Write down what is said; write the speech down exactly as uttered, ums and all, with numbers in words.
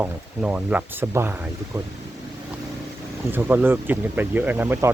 นอนหลับสบายทุกคน นี่เขาก็เลิกกินกันไปเยอะนะเมื่อตอน